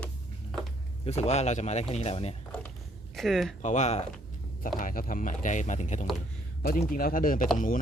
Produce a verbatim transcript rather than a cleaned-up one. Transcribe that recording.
รู้สึกว่าเราจะมาได้แค่นี้แหละวันเนี้ย คือ เพราะว่าสะพานเขาทำใหม่ได้มาถึงแค่ตรงนี้ เพราะจริงๆแล้วถ้าเดินไปตรงนู้น